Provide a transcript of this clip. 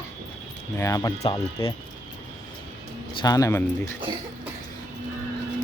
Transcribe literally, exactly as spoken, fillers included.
नाही, आपण चालते. छान आहे मंदिर.